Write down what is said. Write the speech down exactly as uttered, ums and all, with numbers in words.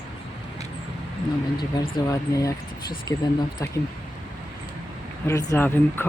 No, będzie bardzo ładnie, jak te wszystkie będą w takim rdzawym.